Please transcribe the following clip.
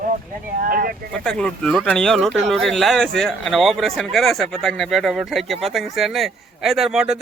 પતંગ લૂંટણીઓ લૂંટી લૂંટીને લાવે છે અને ઓપરેશન કરે છે પતંગને. બેઠો બેઠો કે પતંગ છે નહીં. એ તાર મોટો.